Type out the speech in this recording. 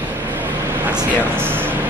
Así es.